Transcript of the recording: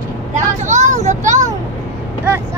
That's all the bone.